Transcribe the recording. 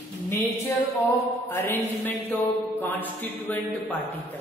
Nature of arrangement of constituent particle.